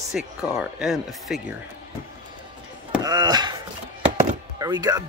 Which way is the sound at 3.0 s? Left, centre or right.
Centre.